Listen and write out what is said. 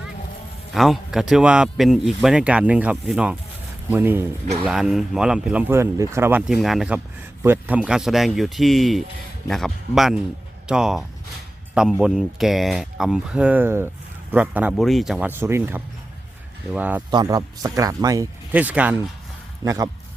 เอาก็ถือว่าเป็นอีกบรรยากาศหนึ่งครับพี่น้อง เมื่อนี้ลูกหลานหมอลำเพชรลำเพลินหรือคาราวานทีมงานนะครับ เปิดทำการแสดงอยู่ที่นะครับบ้านจ้อ ตำบลแก่อำเภอรัตนบุรีจังหวัดสุรินทร์ครับ หรือว่าต้อนรับสกราชใหม่เทศกาล นะครับ